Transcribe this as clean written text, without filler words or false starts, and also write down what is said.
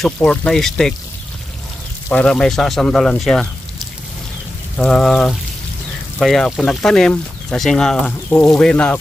Support na stick para may sasandalan siya. Kaya ako nagtanim kasi nga uuwi na.